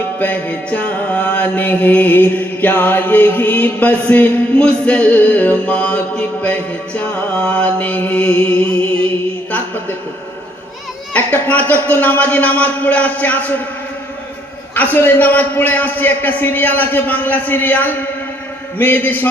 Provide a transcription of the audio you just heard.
पहचान है, क्या यही बस मुसलमान की पहचान है। তারপর দেখো, একটা পাঁচ ওয়াক্ত নামাজি নামাজ পড়ে আসছে, আসরের নামাজ পড়ে আসছে। একটা সিরিয়াল আছে, বাংলা সিরিয়াল, মেয়েদের।